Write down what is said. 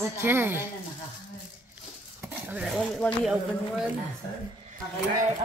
Okay. Okay, let me open one. Alright.